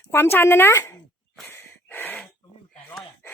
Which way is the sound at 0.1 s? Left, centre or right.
Left.